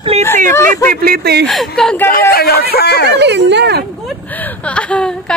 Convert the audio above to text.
Pliti, pliti, pliti. Conquer your fear. Dali na.